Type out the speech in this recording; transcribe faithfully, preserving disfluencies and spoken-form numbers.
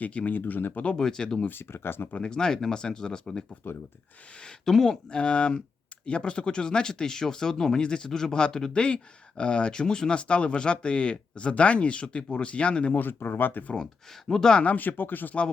Які мені дуже не подобаються. Я думаю, всі прекрасно про них знають, нема сенсу зараз про них повторювати. Тому е, я просто хочу зазначити, що все одно, мені здається, дуже багато людей е, чомусь у нас стали вважати за даність, що типу росіяни не можуть прорвати фронт. Ну да, нам ще поки що, слава.